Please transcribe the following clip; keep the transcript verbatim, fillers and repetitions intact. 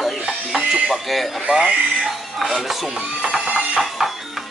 Diincuk pakai apa? Lesung.